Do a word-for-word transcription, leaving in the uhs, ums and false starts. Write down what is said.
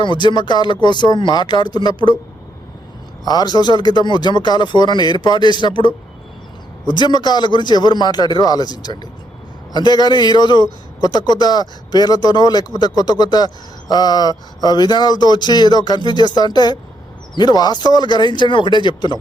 ఉద్యమకారుల కోసం మాట్లాడుతున్నప్పుడు, ఆరు సంవత్సరాల క్రితం ఉద్యమకారుల ఫోరం ఏర్పాటు చేసినప్పుడు ఉద్యమకారుల గురించి ఎవరు మాట్లాడారో ఆలోచించండి. అంతేగాని ఈరోజు కొత్త కొత్త పేర్లతోనో లేకపోతే కొత్త కొత్త ఆ, ఆ, విధానాలతో వచ్చి ఏదో కన్ఫ్యూజ్ చేస్తా అంటే మీరు వాస్తవాలు గ్రహించండి, ఒకటే చెప్తున్నాం.